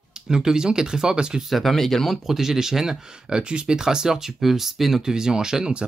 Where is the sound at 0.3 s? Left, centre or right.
Centre.